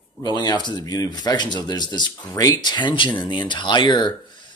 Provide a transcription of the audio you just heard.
Going after the beauty of perfection. So there's this great tension in the entire